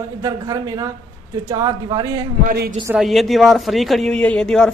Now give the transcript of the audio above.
इधर घर में ना जो चार दीवारें हैं हमारी, जिस तरह ये दीवार फ्री खड़ी हुई है, ये दीवार।